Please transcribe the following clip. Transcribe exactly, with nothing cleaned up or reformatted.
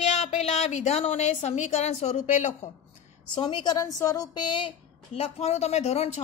આપેલા વિધાનોને સમીકરણ સ્વરૂપે લખો. સમીકરણ સ્વરૂપે લખવાનું તમે ધોરણ છ.